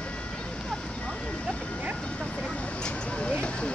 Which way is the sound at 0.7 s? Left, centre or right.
Centre.